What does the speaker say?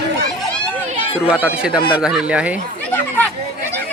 सुरुवात अतिशय दमदार झालेली आहे.